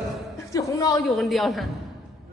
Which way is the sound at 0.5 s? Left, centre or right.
Centre.